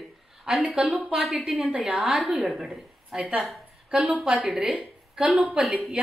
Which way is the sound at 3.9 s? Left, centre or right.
Right.